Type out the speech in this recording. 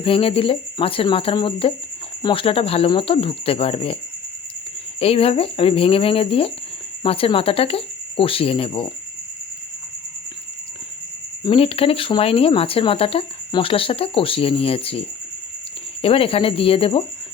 ভেঙে দিলে মাছের মাথার মধ্যে মশলাটা ভালো মতো ঢুকতে পারবে। এইভাবে আমি ভেঙে ভেঙে দিয়ে মাছের মাথাটাকে কষিয়ে নেব। মিনিটখানেক সময় নিয়ে মাছের মাথাটা মশলার সাথে কষিয়ে নিয়েছি। এবার এখানে দিয়ে দেব।